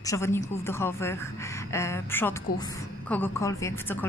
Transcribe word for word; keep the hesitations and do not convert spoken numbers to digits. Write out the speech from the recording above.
przewodników duchowych, przodków, kogokolwiek, w cokolwiek.